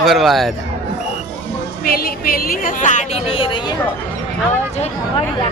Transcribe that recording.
ફરવા આવ્યા હતા. પેલી પેલી હે સાડી ની રહી.